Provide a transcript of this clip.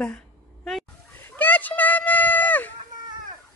Catch Mama!